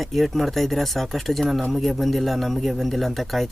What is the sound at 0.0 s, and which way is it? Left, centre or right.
Speech, centre.